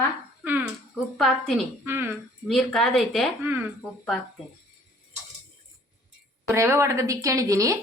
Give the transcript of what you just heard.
ಉಪ್ಪು ಹಾಕ್ತೀನಿ. ನೀರು ಕಾದೈತೆ. ಉಪ್ಪು ಹಾಕ್ತೀನಿ. ರವೆ ಒಡ್ಗದಿಕ್ಕೊಂಡಿದ್ದೀನಿ.